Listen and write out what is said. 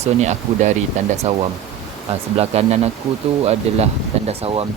So ni aku dari Tandas Awam. Sebelah kanan aku tu adalah Tandas Awam.